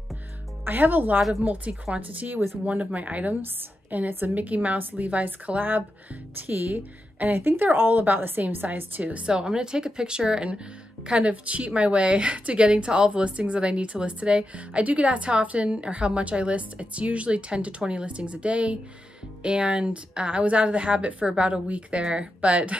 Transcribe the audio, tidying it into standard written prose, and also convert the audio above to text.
I have a lot of multi-quantity with one of my items, and it's a Mickey Mouse Levi's collab tee, and I think they're all about the same size too. So I'm gonna take a picture and kind of cheat my way to getting to all the listings that I need to list today. I do get asked how often or how much I list. It's usually 10 to 20 listings a day. And I was out of the habit for about a week there, but